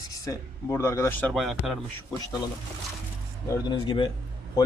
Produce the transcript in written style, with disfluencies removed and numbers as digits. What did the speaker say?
Eskisi burada arkadaşlar, bayağı kararmış. Poşet alalım. Gördüğünüz gibi.